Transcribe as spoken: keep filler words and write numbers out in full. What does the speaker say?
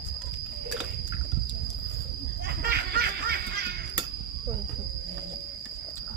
คุณ